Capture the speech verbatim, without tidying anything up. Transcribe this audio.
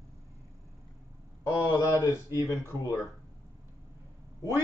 Oh, that is even cooler. We